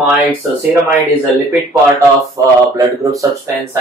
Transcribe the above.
So ceramide is a lipid part of blood group substance.